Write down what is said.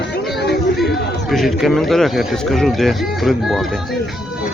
Пишіть в коментарях, я підскажу, де придбати.